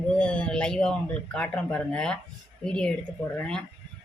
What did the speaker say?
லைவாக உங்களுக்கு காட்டுறேன் பாருங்கள், வீடியோ எடுத்து போடுறேன்.